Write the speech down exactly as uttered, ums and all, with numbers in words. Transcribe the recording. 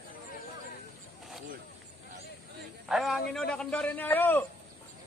Ayo, anginnya udah kendor ini, ayo.